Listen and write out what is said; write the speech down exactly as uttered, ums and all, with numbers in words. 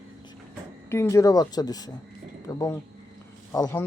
তিন জোড়া বাচ্চা দিছে এবং আলহামদুলিল্লাহ।